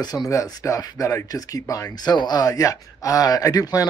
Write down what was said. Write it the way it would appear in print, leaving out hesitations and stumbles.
Some of that stuff that I just keep buying. So yeah, I do plan